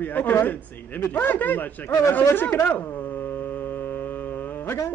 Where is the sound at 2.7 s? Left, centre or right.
Left.